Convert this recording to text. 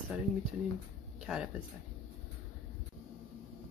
دارین می‌تونین کره بزنین.